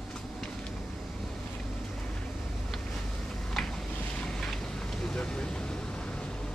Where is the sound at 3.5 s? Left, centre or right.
Centre.